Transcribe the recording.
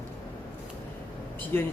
비견이.